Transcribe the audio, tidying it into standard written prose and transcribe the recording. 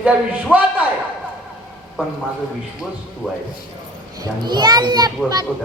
तुझ्या विश्वात आहे, पण माझं विश्वच तू आहेस. ज्यांचा आपण विश्व असतो.